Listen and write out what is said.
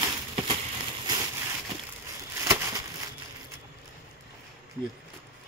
ये।